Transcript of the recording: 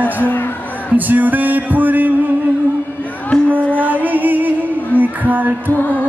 जिउँदै पुरिन् मलाई खाल्टो।